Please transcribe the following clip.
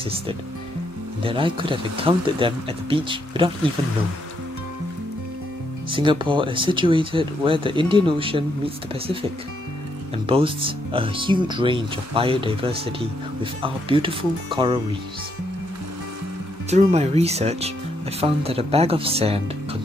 Existed, and that I could have encountered them at the beach without even knowing. Singapore is situated where the Indian Ocean meets the Pacific and boasts a huge range of biodiversity with our beautiful coral reefs. Through my research, I found that a bag of sand